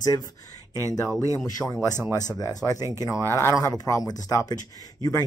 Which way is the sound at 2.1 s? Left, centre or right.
Left.